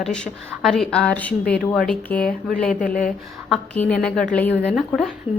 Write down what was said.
ಅರಿಶಿನ ಬೇರು, ಅಡಿಕೆ, ವೀಳ್ಯದೆಲೆ, ಅಕ್ಕಿ, ನೆನೆಗಡಲೆ ಇದನ್ನು ಕೂಡ.